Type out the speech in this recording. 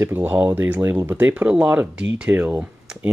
Typical Holidays label, but they put a lot of detail.